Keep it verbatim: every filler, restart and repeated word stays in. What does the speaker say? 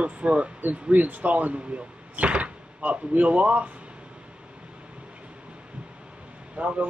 For reinstalling the wheel. Pop the wheel off. Now I'm gonna